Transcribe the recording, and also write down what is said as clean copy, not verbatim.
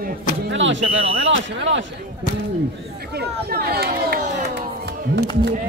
Veloce però, veloce, veloce.